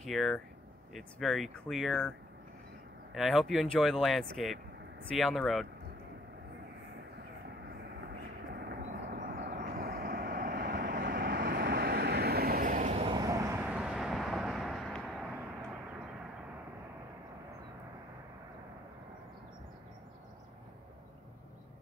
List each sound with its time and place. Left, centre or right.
0.0 s speech: centre
3.2 s speech: centre
8.5 s vehicle: right; by 15.3 s centre